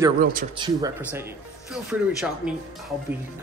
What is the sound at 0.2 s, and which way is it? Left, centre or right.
Speech, right.